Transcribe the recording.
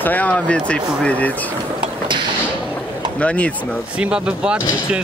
Co ja mam więcej powiedzieć? No nic no. Simba był bardzo ciężki.